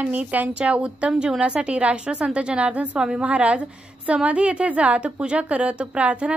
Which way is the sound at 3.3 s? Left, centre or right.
Right.